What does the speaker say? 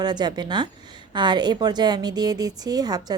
যাবে না। আর এ পর্যায়ে আমি দিয়ে দিচ্ছি হাফ চা